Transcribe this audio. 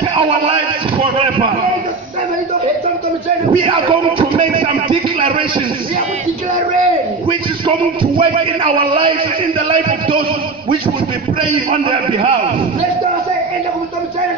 Our lives forever. We are going to make some declarations which is going to work in our lives and in the life of those which will be praying on their behalf.